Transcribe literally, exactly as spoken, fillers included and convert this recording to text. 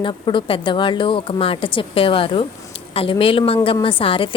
చిన్నప్పుడు పెద్దవాళ్ళు ఒక మాట చెప్పేవారు, అలిమేలు మంగమ్మ సారె.